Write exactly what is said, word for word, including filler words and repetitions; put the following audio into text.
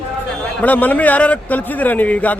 Madam, ಮನವಿ ಯಾರ್ಯಾರು ತಲುಪಿಸಿದ್ದೀರಾ ನೀವು ಈಗಾಗಲೇ?